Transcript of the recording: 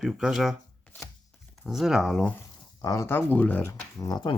Piłkarza z Realu. Arda Güler. No to